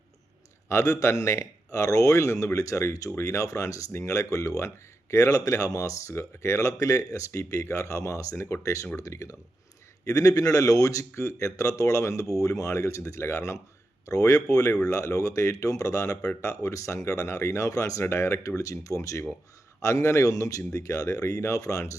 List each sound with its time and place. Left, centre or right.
0.7 s speech: left